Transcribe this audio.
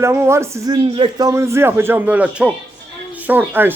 Reklamı var. Sizin reklamınızı yapacağım böyle çok short and.